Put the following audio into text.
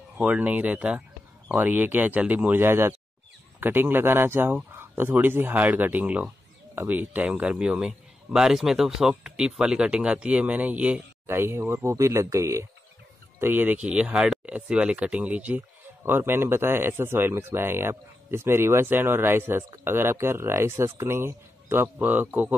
Hold नहीं रहता और ये क्या है जल्दी मुरझा जाता। कटिंग लगाना चाहो तो थोड़ी सी हार्ड कटिंग लो अभी टाइम गर्मियों में। बारिश में तो सॉफ्ट टिप वाली कटिंग आती है, मैंने ये लगाई है और वो भी लग गई है। तो ये देखिए, ये हार्ड ऐसी वाली कटिंग लीजिए। और मैंने बताया ऐसा सॉइल मिक्स बनाएंगे आप जिसमें रिवर सैंड और राइस हस्क। अगर आपके यहाँ राइस हस्क नहीं है तो आप कोको।